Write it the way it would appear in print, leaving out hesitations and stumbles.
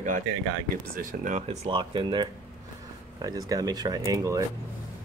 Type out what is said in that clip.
I think I got a good position now. It's locked in there. I just gotta make sure I angle it.